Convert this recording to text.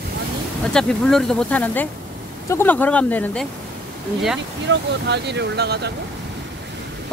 아니. 어차피 물놀이도 못 하는데? 조금만 걸어가면 되는데? 은지야? 이러고 다리를 올라가자고?